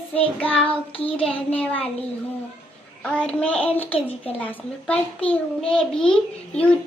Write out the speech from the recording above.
से गांव की रहने वाली हूँ और मैं LKG class में पढ़ती हूँ। मैं भी।